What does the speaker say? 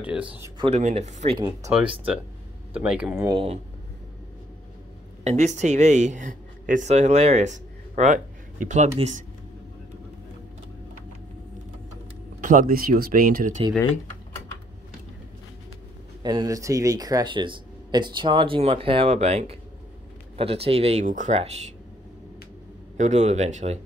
Just put them in a freaking toaster to make them warm. And this TV is so hilarious, right? You plug this USB into the TV, and then the TV crashes. It's charging my power bank, but the TV will crash. He'll do it eventually.